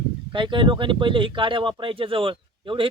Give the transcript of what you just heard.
काही काही लोकांनी पहिले ही काड्या वापरायच्या जवळ एवढे.